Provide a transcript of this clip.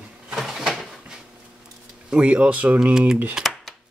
We also need